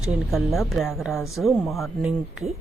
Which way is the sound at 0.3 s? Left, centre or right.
Centre.